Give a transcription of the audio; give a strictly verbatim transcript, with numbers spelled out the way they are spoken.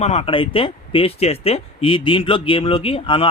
మనం అక్కడైతే పేస్ట్ చేస్తే ఈ దీంట్లో గేమ్లోకి అను.